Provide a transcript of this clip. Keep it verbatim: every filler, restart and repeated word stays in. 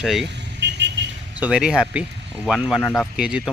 వచ్చాయి. So very happy. One one and half కేజీతో.